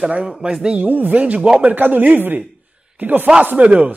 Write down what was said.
Canais, mas nenhum vende igual o Mercado Livre. O que que eu faço, meu Deus?